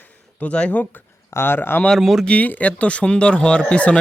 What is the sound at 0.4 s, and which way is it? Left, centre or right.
Speech, left.